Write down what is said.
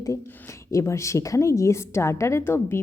এবার সেখানে গিয়ে স্টার্টারে তো।